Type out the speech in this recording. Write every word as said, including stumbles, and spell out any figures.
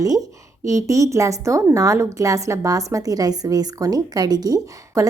ఈ టీ గ్లాస్తో నాలుగు గ్లాసుల బాస్మతి రైస్ వేసుకొని కడిగి కొల.